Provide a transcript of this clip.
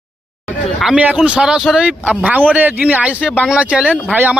আমি এখন সরাসরি ভাঙড়ের যিনি আইসে বাংলা চ্যানেল ভাই আমার।